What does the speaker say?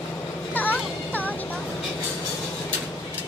Ito oh, dito.